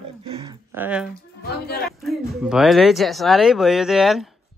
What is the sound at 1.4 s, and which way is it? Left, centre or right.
Speech, left.